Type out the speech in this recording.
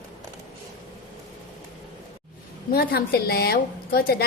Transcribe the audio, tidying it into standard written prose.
เมื่อทำเสร็จแล้วก็จะได้